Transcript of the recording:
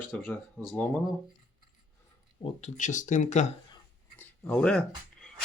Бачите, вже зломано. От тут частинка. Але.